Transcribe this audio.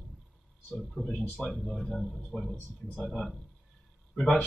So provision slightly lower down for toilets and things like that. We've actually